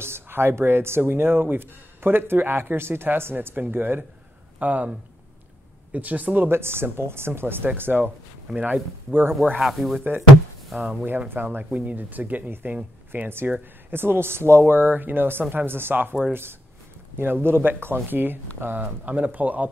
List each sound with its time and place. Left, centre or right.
0.0 s speech: right
4.6 s speech: right
5.9 s speech: right
6.5 s speech: right
8.5 s speech: right
9.6 s speech: centre
9.9 s speech: right
17.2 s speech: right
19.0 s speech: right